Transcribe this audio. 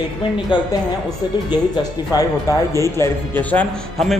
Statement निकलते हैं उससे तो यही जस्टिफाई होता है, यही क्लैरिफिकेशन हमें।